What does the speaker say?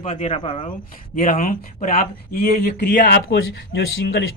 दे रहा हूँ। पर आप ये क्रिया आपको जो सिंगल।